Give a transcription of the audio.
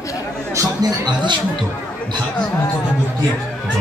স্বপ্নের আদেশ মতো ঢাকার নিকটবর্তী এক।